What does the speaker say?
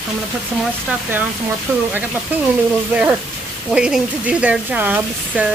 I'm going to put some more stuff down, some more poodle. I got my poodle noodles there waiting to do their job. So.